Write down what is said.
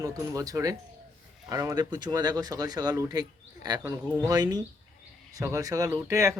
নতুন বছরে। আর আমাদের পুচুমা দেখো সকাল সকাল উঠে, এখন ঘুম হয়নি, সকাল সকাল উঠে এখন।